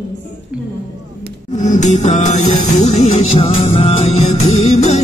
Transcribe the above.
मना करती है। गुणेशानाय धीमहि।